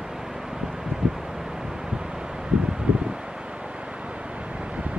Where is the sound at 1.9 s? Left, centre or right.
Right.